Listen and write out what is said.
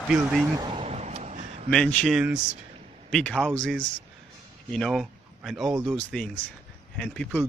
Building mansions, big houses, you know, and all those things. And people